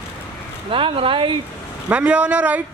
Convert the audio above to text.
Ma'am right. Ma'am, you're on your right.